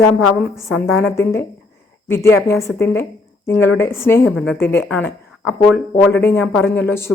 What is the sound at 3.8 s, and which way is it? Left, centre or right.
Speech, centre.